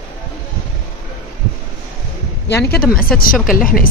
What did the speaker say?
يعني كده مقاسات الشبكة اللي إحنا.